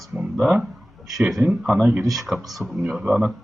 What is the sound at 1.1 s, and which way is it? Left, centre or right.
Speech, centre.